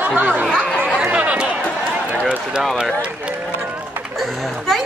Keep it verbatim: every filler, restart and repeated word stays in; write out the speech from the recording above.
There goes the dollar. Thank